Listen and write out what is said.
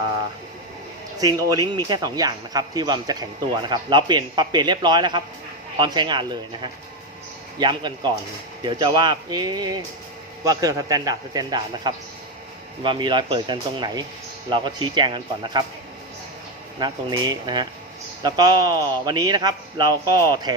ซีลกับ O-ring มีแค่ 2 อย่างนะครับ ที่ว่ามันจะแข็งตัวนะครับ เราปรับเปลี่ยนเรียบร้อยแล้วครับ พร้อมใช้งานเลยนะฮะ ย้ำกันก่อน เดี๋ยวจะว่าเอ๊ะ ว่าเครื่อง standard standard นะครับ ว่ามีรอยเปิดกันตรงไหน เราก็ชี้แจงกันก่อนนะครับ ณตรงนี้นะฮะแล้วก็วันนี้นะครับเราก็แถ